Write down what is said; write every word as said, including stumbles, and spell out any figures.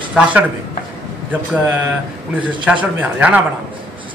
छियासठ में जब उन्नीस सौ छियासठ में हरियाणा बना।